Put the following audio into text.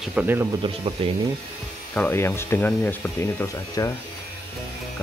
Seperti lembut terus seperti ini. Kalau yang sedengan ya seperti ini terus aja.